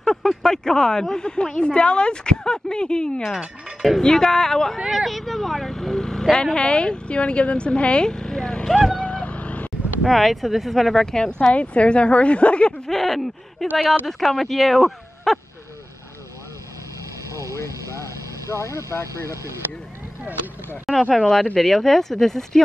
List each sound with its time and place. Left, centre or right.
0.0 s a sound: centre
0.4 s speech: centre
3.3 s speech: centre
4.0 s speech: centre
4.7 s a woman's voice: centre
8.6 s speech: centre
8.9 s boat: left
10.0 s speech: centre; by 12.9 s left
12.9 s speech: centre
18.5 s speech: left
18.9 s speech: left
20.9 s speech: centre